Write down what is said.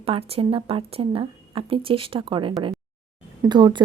পারছেন না, পারছেন না, আপনি চেষ্টা করেন, ধৈর্য।